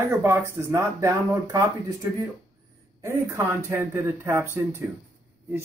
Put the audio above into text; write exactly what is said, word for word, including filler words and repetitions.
TigerBox does not download, copy, distribute any content that it taps into. It's